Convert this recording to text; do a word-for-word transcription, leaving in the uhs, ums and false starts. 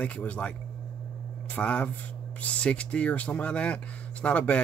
Think it was like five sixty or something like that. It's not a bad